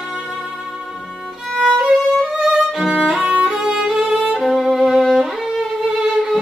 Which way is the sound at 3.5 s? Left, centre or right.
Centre.